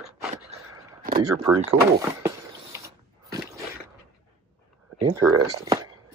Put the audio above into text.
These are pretty cool. Interesting.